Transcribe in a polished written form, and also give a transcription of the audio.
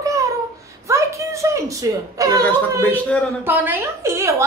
Quero. Vai que, gente. Ia gastar com besteira, né? Tô nem aí, eu